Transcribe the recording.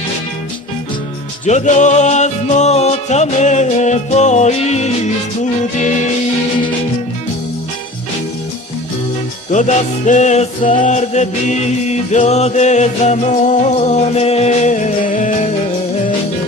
جدا از ماتم پاییز بودیم. دو دست سرد بیداد زمانه.